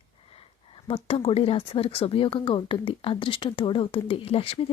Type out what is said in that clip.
మొత్తం కూడా ఈ రాశి వారికి శుభయోగంగా ఉంటుంది. అదృష్టం తోడవుతుంది. లక్ష్మీదేవి.